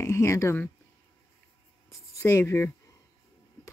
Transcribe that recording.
Handem Savior.